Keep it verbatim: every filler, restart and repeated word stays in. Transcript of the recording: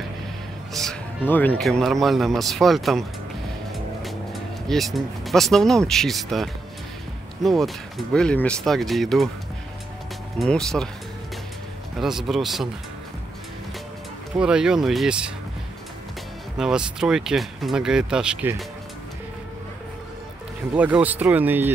С новеньким нормальным асфальтом. Есть в основном чисто. Ну вот, были места, где иду, мусор разбросан. По району есть новостройки, многоэтажки. Благоустроенные.